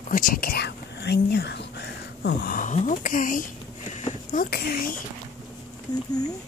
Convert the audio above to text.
Go check it out. I know. Oh, okay. Okay. Mm-hmm.